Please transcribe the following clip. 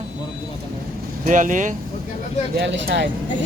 দেয়ালি? দেয়ালি 60।